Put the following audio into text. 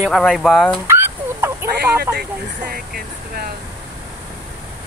Yung arrival. Ay, ayun na, 30 seconds, 12.